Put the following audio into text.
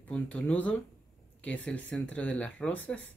Punto nudo, que es el centro de las rosas.